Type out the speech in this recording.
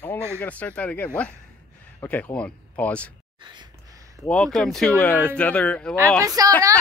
Hold on, we gotta start that again. What? Okay, hold on. Pause. Welcome to another episode.